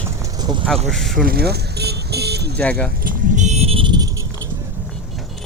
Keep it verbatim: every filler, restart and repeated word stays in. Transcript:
খুব আকর্ষণীয় জায়গা।